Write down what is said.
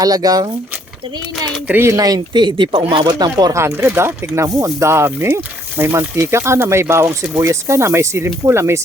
Halagang 390. 390, di pa umabot ng 400 ah. Tignan mo, ang dami. May mantika ka na, may bawang sibuyas ka na, may siling pula, may